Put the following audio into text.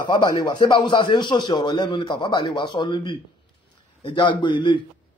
Tafawa Balewa. Ṣé báwùsá ṣe ń ṣòṣì ọ̀rọ̀ lẹ́nu ni Tafawa Balewa sọ níbí? Ẹja gbé ilé.